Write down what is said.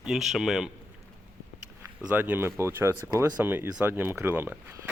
Іншими задніми, получается, колесами і задніми крилами.